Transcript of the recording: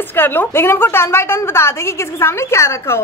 कर लूं, लेकिन हमको turn by turn बता दे कि किसके सामने क्या रखा हुआ।